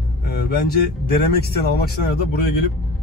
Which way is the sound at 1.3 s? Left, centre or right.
Left.